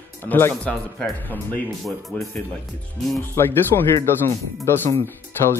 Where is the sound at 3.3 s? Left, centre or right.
Left.